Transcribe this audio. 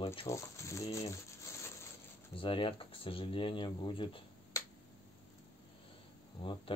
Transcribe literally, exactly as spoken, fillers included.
Блочок, блин. Зарядка, к сожалению, будет вот.